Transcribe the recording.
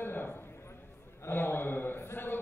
Alors,